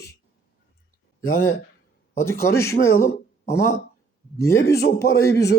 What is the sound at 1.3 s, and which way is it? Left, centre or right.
Speech, left.